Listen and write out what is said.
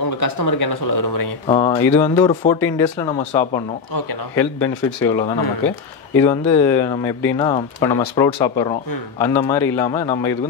உங்க கஸ்டமருக்கு என்ன சொல்ல விரும்புறீங்க? இது வந்து ஒரு 14 டேஸில் நம்ம சாப்பிட்ணும். ஓகேண்ணா. ஹெல்த் பெனிஃபிட்ஸ் எவ்வளோ தான் நமக்கு. இது வந்து நம்ம எப்படின்னா, இப்போ நம்ம ஸ்ப்ரவுட் சாப்பிட்றோம் அந்த மாதிரி இல்லாமல் நம்ம இது.